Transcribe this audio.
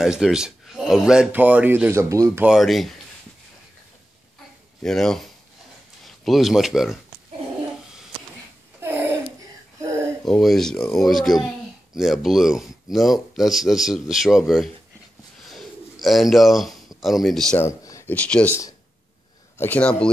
There's a red party, there's a blue party. You know, blue's much better. Always, always go. Yeah, blue. No, that's the strawberry. And I don't mean to sound. It's just, I cannot believe.